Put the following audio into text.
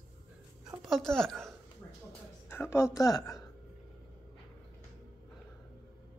How about that? How about that?